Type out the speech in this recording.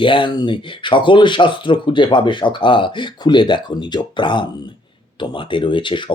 জ্ঞান, সকল শাস্ত্র খুঁজে পাবে সখা, খুলে দেখো নিজ প্রাণ। তোমাতে রয়েছে।